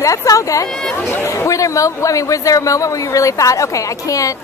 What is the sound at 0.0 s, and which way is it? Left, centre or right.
A man's voice, left.